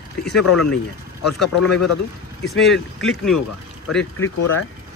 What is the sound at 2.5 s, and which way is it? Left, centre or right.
Speech, centre.